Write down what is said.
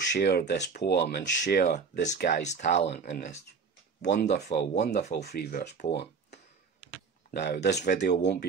Share this poem and share this guy's talent in this wonderful, wonderful free verse poem. Now, this video won't be